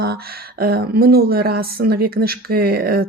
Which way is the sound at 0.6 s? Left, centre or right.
Right.